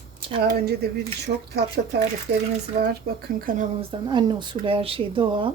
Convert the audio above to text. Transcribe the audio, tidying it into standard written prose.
Daha önce de birçok tatlı tariflerimiz var. Bakın kanalımızdan anne usulü her şey doğal.